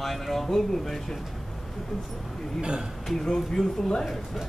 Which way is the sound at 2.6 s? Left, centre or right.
Right.